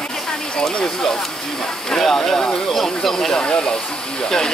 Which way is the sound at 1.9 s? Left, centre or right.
Centre.